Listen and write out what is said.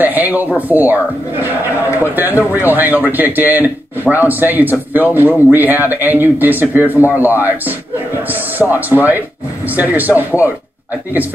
The Hangover 4. But then the real hangover kicked in. The Browns sent you to film room rehab and you disappeared from our lives. Sucks, right? You said it yourself, quote, "I think it's